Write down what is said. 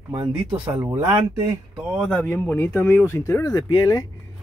Manditos al volante, toda bien bonita, amigos. Interiores de piel, ¿eh?